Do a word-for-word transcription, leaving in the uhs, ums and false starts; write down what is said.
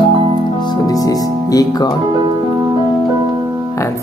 So this is E chord and